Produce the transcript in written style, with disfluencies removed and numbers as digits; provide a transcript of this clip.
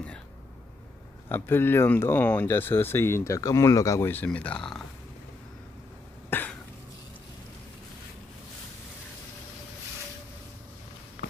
아필리움도 이제 서서히 이제 끝물러 가고 있습니다.